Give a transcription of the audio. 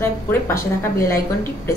করে পাশে থাকা বেল আইকনটি প্রেস।